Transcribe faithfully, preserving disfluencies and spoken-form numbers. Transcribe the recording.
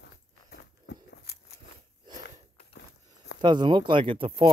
Doesn't look like it's a far.